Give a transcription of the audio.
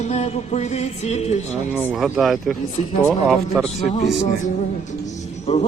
А ну, вгадайте, хто автор цієї пісні.